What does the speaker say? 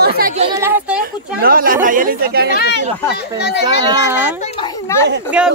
O sea, yo no las estoy escuchando. No, la Nayeli se queda en este estilo. La Nayeli ya la estoy imaginando.